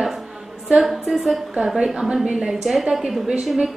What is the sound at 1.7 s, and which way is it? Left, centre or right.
A woman's voice, centre.